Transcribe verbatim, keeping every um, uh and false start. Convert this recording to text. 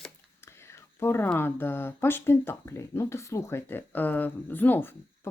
Порада. Паж Пентаклей. Ну, то слухайте, е, знов.